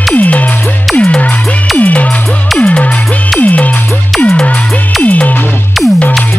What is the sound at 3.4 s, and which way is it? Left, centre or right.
Music, left.